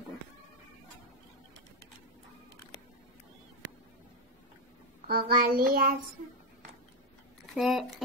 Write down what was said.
قاقالی.